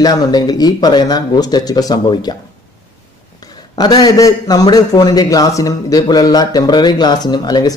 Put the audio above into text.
എന്നുണ്ടെങ്കിൽ ഈ പറയുന്ന ഗോസ്റ്റ് ടച്ചുകൾ സംഭവിക്കാം. അതായത് നമ്മുടെ ഫോണിന്റെ ഗ്ലാസിനും ഇതേപോലെയുള്ള ടെമ്പററി ഗ്ലാസിനും അല്ലെങ്കിൽ